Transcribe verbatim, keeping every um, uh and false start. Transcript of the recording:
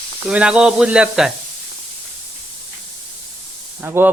तुम्ही नागोबा पूजल्यात काय? नागोबा.